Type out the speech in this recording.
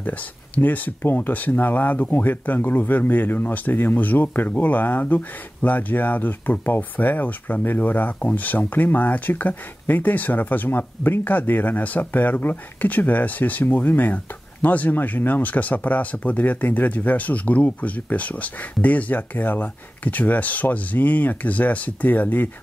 Nesse ponto assinalado com retângulo vermelho, nós teríamos o pergolado, ladeado por pau-ferros para melhorar a condição climática. A intenção era fazer uma brincadeira nessa pérgola que tivesse esse movimento. Nós imaginamos que essa praça poderia atender a diversos grupos de pessoas, desde aquela que tivesse sozinha, quisesse ter ali